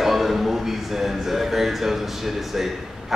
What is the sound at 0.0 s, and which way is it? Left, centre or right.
A man's voice, centre.